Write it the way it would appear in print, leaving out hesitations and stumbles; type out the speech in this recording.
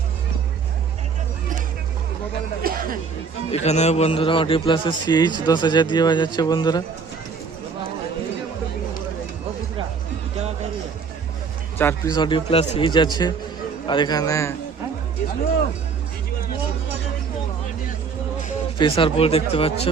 এখানে বন্ধুরা অডিও প্লাসের CH 10,000 দিয়ে বাজাচ্ছে বন্ধুরা। 4 piece audio plus CH আছে। আর এখানে প্রেসার বোর্ড দেখতে পাচ্ছ।